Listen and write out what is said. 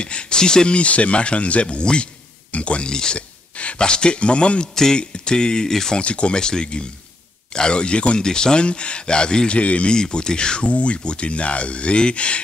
Si se misè machann zèb, wi, m konn misè. Paske manman m te fè yon ti komès legim. Alò, li te konn desann lavil Jeremi, li pote chou, li pote nave.